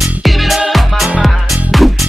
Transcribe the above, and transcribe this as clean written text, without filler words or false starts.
Give it up. My mind.